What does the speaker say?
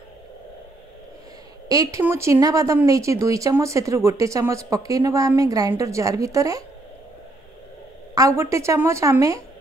ଏଇଠି ମୁଁ ଚିନାବାଦାମ ନେଇଛି 2 ଚାମଚ, ସେଥିରୁ ଗୋଟେ ଚାମଚ ପକାଇ ନେବା ଆମେ ଗ୍ରାଇଣ୍ଡର ଜାର୍ ଭିତରେ। ଆଉ ଗୋଟେ ଚାମଚ ଆମେ।